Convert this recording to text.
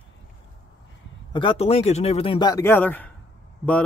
I got the linkage and everything back together, but